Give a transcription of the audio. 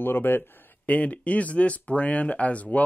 little bit. And is this brand as well